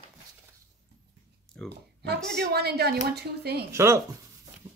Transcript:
Ooh, nice. How can we do one and done? You want two things. Shut up.